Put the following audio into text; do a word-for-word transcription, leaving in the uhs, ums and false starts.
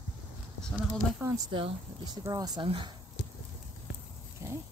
Just wanna hold my phone still. It'd be super awesome. Okay.